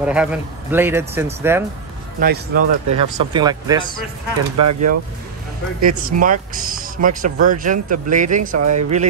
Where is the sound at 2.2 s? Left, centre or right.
Right.